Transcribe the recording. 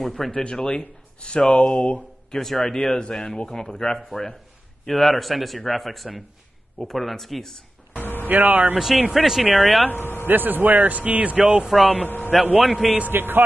We print digitally, so give us your ideas and we'll come up with a graphic for you. Either that or send us your graphics and we'll put it on skis. In our machine finishing area, this is where skis go from that one piece, get cut.